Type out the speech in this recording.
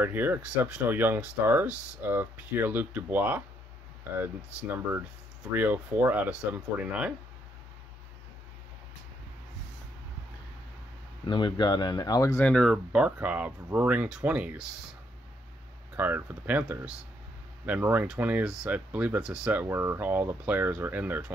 Right here, Exceptional Young Stars of Pierre-Luc Dubois. It's numbered 304 out of 749. And then we've got an Aleksander Barkov Roaring 20s card for the Panthers. And Roaring 20s, I believe that's a set where all the players are in their